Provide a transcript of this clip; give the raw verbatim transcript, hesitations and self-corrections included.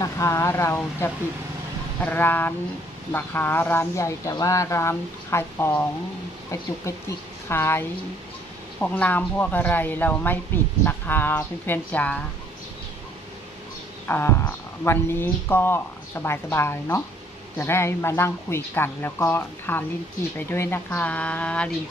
นะคะเราจะปิด ร้านนะคะร้านใหญ่แต่ว่าร้านขายของกระจุกกระจิกขาย พวกน้ำพวกอะไรเราไม่ปิดนะคะเพื่อนๆจ๋า วันนี้ก็สบายๆเนาะจะได้มานั่งคุยกันแล้วก็ทานลิ้นจี่ไปด้วยนะคะลิ้น